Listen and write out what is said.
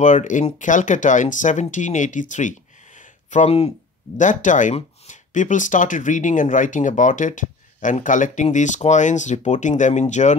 In Calcutta in 1783. From that time, people started reading and writing about it and collecting these coins, reporting them in journals.